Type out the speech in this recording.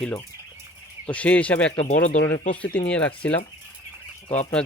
তো সেই হিসাবে একটা বড় ধরনের প্রস্তুতি নিয়ে রাখছিলাম। তো আপনার।